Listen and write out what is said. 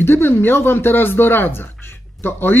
Gdybym miał wam teraz doradzać, to o